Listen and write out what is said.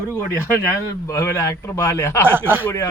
1 കോടിയാ. ഞാൻ ആക്ടർ ബാലയാ. 1 കോടി.